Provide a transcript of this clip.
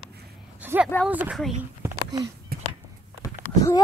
So yep, that was the crane. So